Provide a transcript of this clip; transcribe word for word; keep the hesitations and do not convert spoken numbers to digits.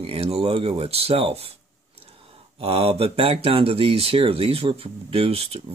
And the logo itself. Uh, but back down to these here. These were produced.